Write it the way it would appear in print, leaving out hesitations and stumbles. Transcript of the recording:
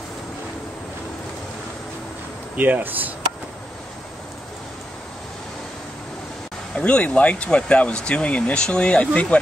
Yes. I really liked what that was doing initially. I think what